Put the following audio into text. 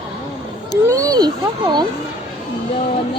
นี่ครับผม โดน